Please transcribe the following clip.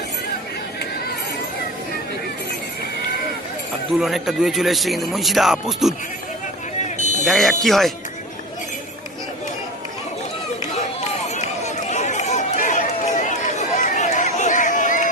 আব্দুল অনেকটা দূরে চলে এসেছে, কিন্তু মুন্সিদা প্রস্তুত। দেখা যাক কি হয়।